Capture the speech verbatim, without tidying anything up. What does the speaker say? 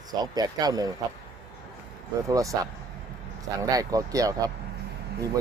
สองแปดเก้าหนึ่ง ครับ เบอร์โทรศัพท์ สั่งได้กอแก้วครับ มีบ